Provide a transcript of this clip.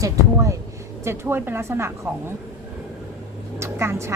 เจ็ดถ้วย เจ็ดถ้วยเป็นลักษณะของ การใช้